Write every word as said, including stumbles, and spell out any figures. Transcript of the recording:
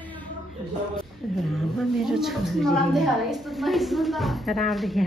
लामा मेरो छोरी। राम्रो देखिया।